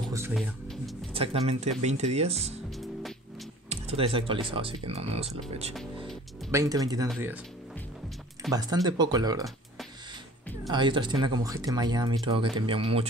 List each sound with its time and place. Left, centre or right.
0.1 s music: centre
1.1 s speech: centre
3.6 s speech: centre
8.5 s speech: centre
10.7 s speech: centre